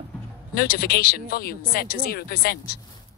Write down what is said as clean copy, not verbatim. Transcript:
Notification volume set to 0%.